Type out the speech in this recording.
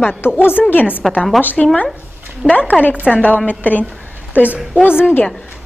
Albatta, o'zimga nisbatan boshlayman da, korreksiyani davom ettiring. То есть o'zimga.